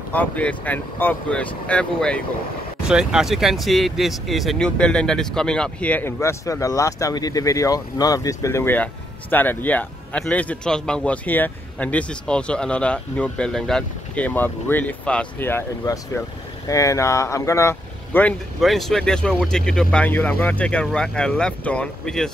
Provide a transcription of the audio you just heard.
Updates and upgrades everywhere you go. So as you can see, this is a new building that is coming up here in Westfield. The last time we did the video, none of this building were started. Yeah, at least the Trust Bank was here, and this is also another new building that came up really fast here in Westfield. And I'm gonna going straight this way will take you to Banjul. I'm gonna take a left turn, which is